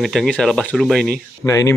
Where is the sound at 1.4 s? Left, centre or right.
Left.